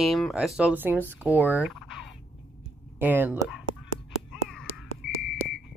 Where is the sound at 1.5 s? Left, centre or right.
Centre.